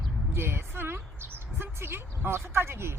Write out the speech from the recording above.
이제 순치기, 솎아주기.